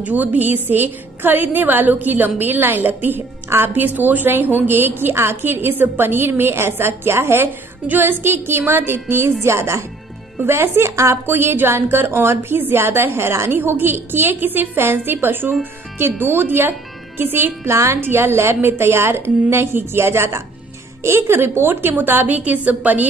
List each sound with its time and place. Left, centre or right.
0.0 s a woman's voice: right
3.4 s a woman's voice: right
3.7 s a woman's voice: right
7.8 s a woman's voice: right
9.4 s a woman's voice: right
10.4 s a woman's voice: right
13.5 s a woman's voice: right
17.6 s speech: right
18.0 s a woman's voice: right